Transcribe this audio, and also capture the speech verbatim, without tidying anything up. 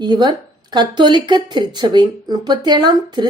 இவர் கத்தோலிக்க திருச்சபையின் முப்பத்தேழாம் திரு.